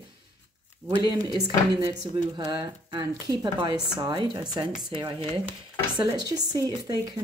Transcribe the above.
William is coming in there to woo her and keep her by his side, I sense here, I hear. So let's just see if they can.